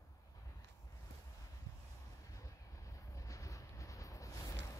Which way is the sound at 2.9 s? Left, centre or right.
Left.